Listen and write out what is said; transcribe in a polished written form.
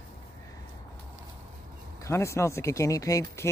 Kind of smells like a guinea pig.